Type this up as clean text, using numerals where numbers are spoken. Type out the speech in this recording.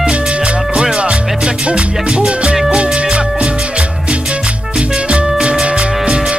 Y hagan rueda, esta es cumbia, cumbia, cumbia, más cumbia.